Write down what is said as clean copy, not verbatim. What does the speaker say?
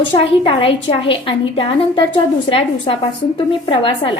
ही टाळायची आहे आणि त्यानंतरच्या दुसऱ्या दिवसापासून तुम्ही प्रवासाला.